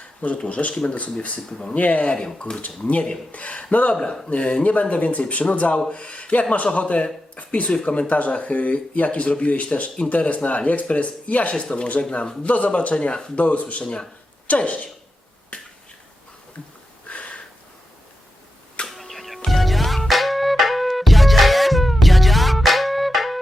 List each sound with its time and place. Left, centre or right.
0.4 s speech: left
1.7 s speech: left
7.7 s speech: left
11.5 s speech: left
13.3 s speech: left
14.4 s speech: left
15.5 s finger snapping: left
17.1 s a sound: left
18.9 s a sound: centre
19.5 s music: centre